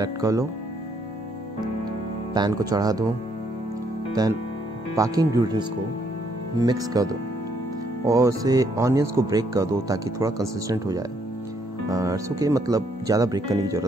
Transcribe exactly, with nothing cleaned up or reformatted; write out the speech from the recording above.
कर लो, पैन को चढ़ा दो, then बाकी इंग्रेडिएंट्स को मिक्स कर दो और उसे ऑनियंस को ब्रेक कर दो ताकि थोड़ा कंसिस्टेंट हो जाए। It's okay, मतलब ज़्यादा ब्रेक करने की ज़रूरत।